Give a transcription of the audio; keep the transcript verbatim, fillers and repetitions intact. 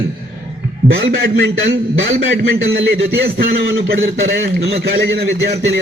Ball badminton ball badminton ನಲ್ಲಿ ದ್ವಿತೀಯ ಸ್ಥಾನವನ್ನು ಪಡೆದಿರ್ತಾರೆ ನಮ್ಮ ಕಾಲೇಜಿನ ವಿದ್ಯಾರ್ಥಿನಿ.